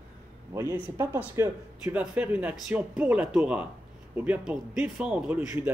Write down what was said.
Vous voyez, c'est pas parce que tu vas faire une action pour la Torah, ou bien pour défendre le judaïsme.